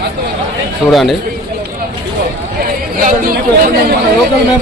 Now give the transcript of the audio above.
చూడండి.